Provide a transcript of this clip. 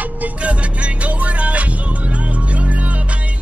'Cause I can't go without. Your love ain't.